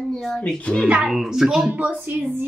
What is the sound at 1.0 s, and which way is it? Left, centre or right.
Speech, centre.